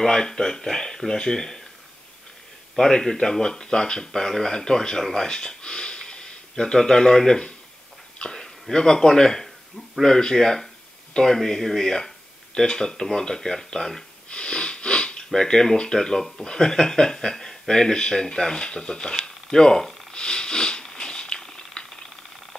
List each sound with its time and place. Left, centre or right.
0.0 s speech: centre
2.7 s speech: centre
8.2 s a sound: centre
8.7 s speech: centre
14.3 s speech: left
20.1 s a sound: left